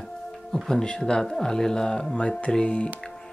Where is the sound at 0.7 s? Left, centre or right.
Centre.